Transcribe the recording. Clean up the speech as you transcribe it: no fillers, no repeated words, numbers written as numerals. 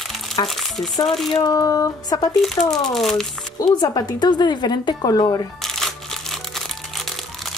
Accesorio. Zapatitos. Zapatitos de diferente color.